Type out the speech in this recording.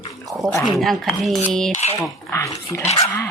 ครกหินอังคณี ของอ่างศิลา